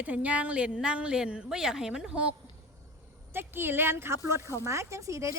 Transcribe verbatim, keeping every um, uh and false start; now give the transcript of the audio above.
ถ้าย่างเล่นนั่งเล่นบ่อยากให้มันหก แจ็กกี้แล่นขับรถเข้ามาจังซี่ได้.